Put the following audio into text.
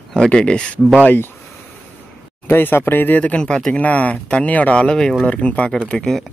Okay guys, bye guys. அப்புறம் இது எதுக்குன்னு பார்த்தீங்கன்னா தண்ணியோட அளவு எவ்வளோ இருக்குன்னு பார்க்குறதுக்கு.